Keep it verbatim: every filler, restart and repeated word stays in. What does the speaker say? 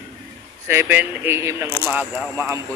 seven A M ng umaga, umaambon.